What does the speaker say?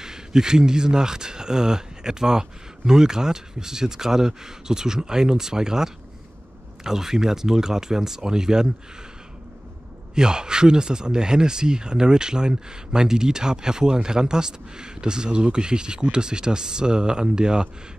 Wir kriegen diese Nacht etwa 0 Grad. Es ist jetzt gerade so zwischen 1 und 2 Grad. Also viel mehr als 0 Grad werden es auch nicht werden. Ja, schön ist, dass an der Hennessy, an der Ridgeline, mein DD-Tarp hervorragend heranpasst. Das ist also wirklich richtig gut, dass ich das an der